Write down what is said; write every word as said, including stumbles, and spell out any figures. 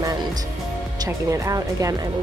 Recommend checking it out. Again, I will